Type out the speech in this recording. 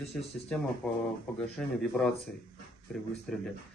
Здесь есть система по погашению вибраций при выстреле.